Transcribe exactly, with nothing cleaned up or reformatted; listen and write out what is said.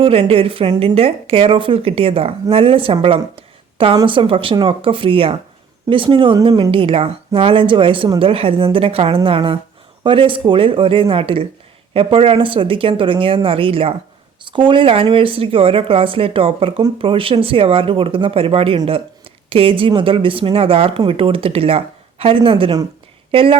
എന്റെ ഒരു ഫ്രണ്ടിന്റെ കെയർ ഓഫിൽ കിട്ടിയതാ. നല്ല ശമ്പളം, താമസം ഭക്ഷണം ഒക്കെ ഫ്രീയാ. ബിസ്മിന ഒന്നും മിണ്ടിയില്ല. നാലഞ്ച് വയസ്സ് മുതൽ ഹരിനന്ദനെ കാണുന്നതാണ്. ഒരേ സ്കൂളിൽ, ഒരേ നാട്ടിൽ. എപ്പോഴാണ് ശ്രദ്ധിക്കാൻ തുടങ്ങിയതെന്നറിയില്ല. സ്കൂളിൽ ആനിവേഴ്സറിക്ക് ഓരോ ക്ലാസ്സിലെ ടോപ്പർക്കും പ്രൊഫിഷ്യൻസി അവാർഡ് കൊടുക്കുന്ന പരിപാടിയുണ്ട്. കെ ജി മുതൽ ബിസ്മിന അതാർക്കും വിട്ടുകൊടുത്തിട്ടില്ല. ഹരിനന്ദനും. എല്ലാ.